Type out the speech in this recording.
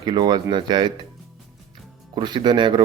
Kilo वजनाचे आहेत. Krishidhan agro.